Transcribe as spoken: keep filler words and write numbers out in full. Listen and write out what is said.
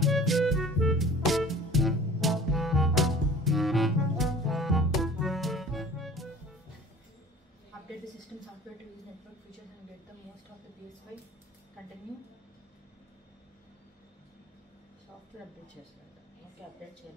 Update the system software to use network features and get the most of the P S five. Continue. Software update చేస్తారంట. Okay, update చేయాలి.